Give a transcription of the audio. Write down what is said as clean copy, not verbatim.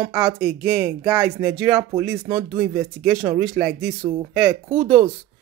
Out again. Guys, Nigerian police not do investigation reach like this. So hey, kudos.